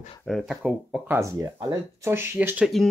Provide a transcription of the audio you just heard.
taką okazję, ale coś jeszcze innego.